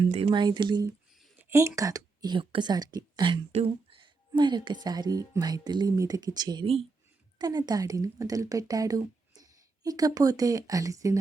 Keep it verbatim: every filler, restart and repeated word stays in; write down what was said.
అంది మైథిలి. ఏం కాదు ఈ ఒక్కసారికి అంటూ మరొకసారి మైథిలి మీదకి చేరి తన దాడిని మొదలుపెట్టాడు. ఇకపోతే అలసిన.